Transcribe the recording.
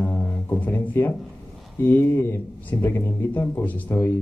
Conferencia y siempre que me invitan pues estoy.